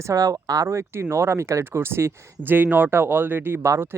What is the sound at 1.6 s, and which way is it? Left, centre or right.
Speech, right.